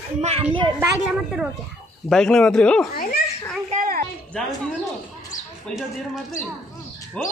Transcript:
हामीले बाइकलाई मात्रै रोक्यो। बाइकलाई मात्रै हो? होइन। जान दिँदैन, पैसा दिएर मात्रै हो।